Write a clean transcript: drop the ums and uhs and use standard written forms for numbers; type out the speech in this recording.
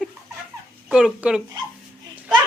করুক করুক।